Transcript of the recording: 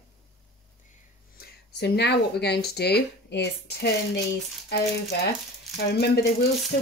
So now what we're going to do is turn these over. Now remember, they will still